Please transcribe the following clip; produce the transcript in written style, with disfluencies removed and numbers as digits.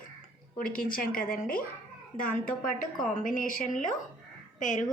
ఉడికించాం కదండి, దాంతోపాటు కాంబినేషన్లో పెరుగు.